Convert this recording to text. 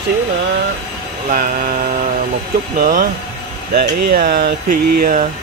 Xíu nữa là một chút nữa để khi.